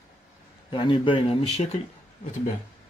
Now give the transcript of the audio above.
يعني باينة من الشكل تبان.